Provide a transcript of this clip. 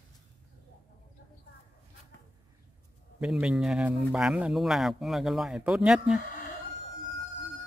Bên mình bán là lúc nào cũng là cái loại tốt nhất nhé.